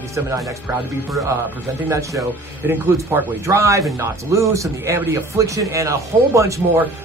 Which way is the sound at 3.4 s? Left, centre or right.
Right.